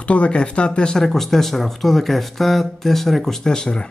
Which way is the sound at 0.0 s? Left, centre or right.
Left.